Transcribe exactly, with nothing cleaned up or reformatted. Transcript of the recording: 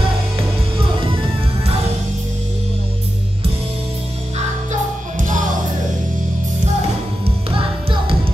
I don't belong here. I don't.